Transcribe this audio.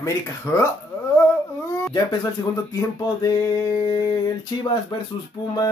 América. Ya empezó el segundo tiempo del Chivas versus Pumas.